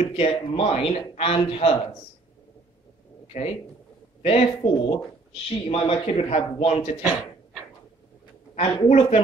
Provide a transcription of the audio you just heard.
Get mine and hers. Okay? Therefore, my kid would have 1 to 10. And all of them.